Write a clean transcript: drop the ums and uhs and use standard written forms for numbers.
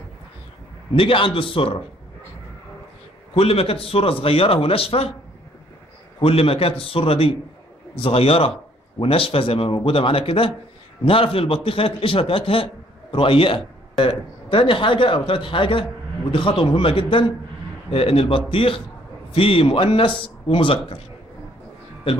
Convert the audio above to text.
نيجي عند السرة، كل ما كانت السرة صغيرة وناشفه، كل ما كانت السرة دي صغيرة وناشفه زي ما موجودة معانا كده، نعرف ان البطيخه ديت القشرة بتاعتها رقيقه. تاني حاجة أو تالت حاجة، ودي خطوة مهمة جدا، ان البطيخ فيه مؤنث ومذكر.